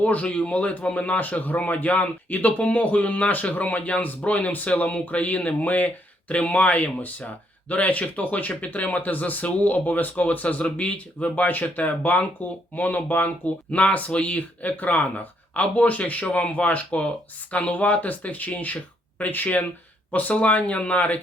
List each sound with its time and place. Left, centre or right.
0.0 s speech: left